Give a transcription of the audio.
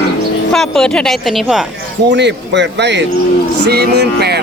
พ่อเปิดเท่าใดตัวนี้พ่อ คู่นี่เปิดไว้48,000